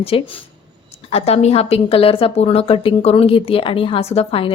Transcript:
आता मी हा पिंक कलरचा पूर्ण कटिंग करून घेते आणि हा सुद्धा फायनल.